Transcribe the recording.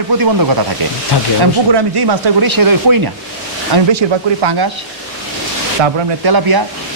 প্রতিবন্ধকতা থাকে। আমি পুকুরে আমি যেই মাছটা করি সেটা করি না, আমি বেশিরভাগ করি পাঙ্গাস, তারপরে আপনার তেলাপিয়া।